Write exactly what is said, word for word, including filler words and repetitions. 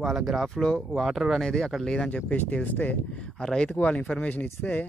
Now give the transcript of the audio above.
వాళ్ళ గ్రాఫ్లో వాటర్ అనేది అక్కడ లేదని చెప్పేసి తెలిస్తే ఆ రైతుకు వాళ్ళు ఇన్ఫర్మేషన్ ఇస్తే.